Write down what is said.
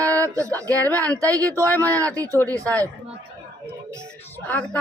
ઘેરમાં અંતાઈ ગઈ તોય મને નથી છોડી સાહેબ. આ.